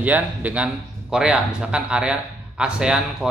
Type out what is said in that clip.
Dengan Korea, misalkan area ASEAN.